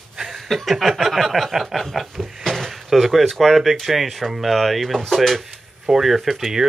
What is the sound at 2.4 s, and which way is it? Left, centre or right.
Drawer open or close, centre.